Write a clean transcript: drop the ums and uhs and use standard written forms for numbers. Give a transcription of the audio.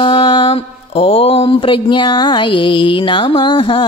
ఓం ప్రజ్ఞాయై నమః.